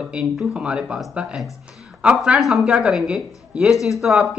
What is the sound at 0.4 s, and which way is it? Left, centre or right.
A woman's voice, centre.